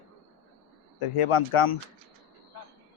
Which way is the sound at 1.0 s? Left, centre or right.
Left.